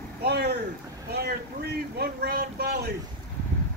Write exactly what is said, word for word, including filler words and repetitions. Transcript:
Fire! Fire three one-round volleys.